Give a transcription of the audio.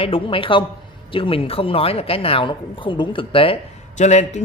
Đúng máy không, chứ mình không nói là cái nào nó cũng không đúng thực tế. Cho nên cái